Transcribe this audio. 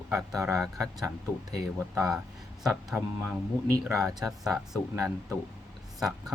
atrāgacchantu devatā, saddhammaṃ munirājassa suṇantu sagga.